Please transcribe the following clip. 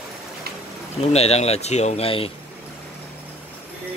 Lúc này đang là chiều ngày.